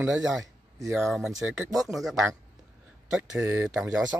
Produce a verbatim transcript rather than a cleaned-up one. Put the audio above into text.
Để dài, giờ mình sẽ cắt bớt nữa các bạn. Cắt thì trồng giỏ sống.